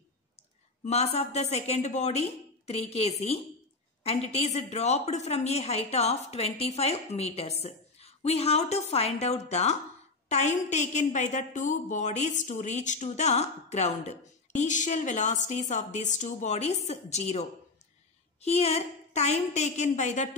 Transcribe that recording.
Mass of the second body 3 kg and it is dropped from a height of 25 meters. We have to find out the time taken by the two bodies to reach to the ground. Initial velocities of these two bodies 0. Here time taken by the